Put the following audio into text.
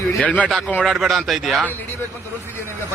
Helmet ಹಾಕೊಂಡು ಓಡಾಡಬೇಡ ಅಂತ ಇದೆಯಾ? ಹಿಡಿಬೇಕು ಅಂತ ರೂಲ್ಸ್ ಇದೆಯಾ ನಿಮಗೆ?